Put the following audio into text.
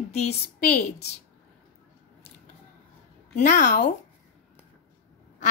This page. Now